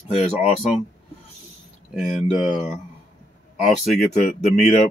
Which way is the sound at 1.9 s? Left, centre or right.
Centre.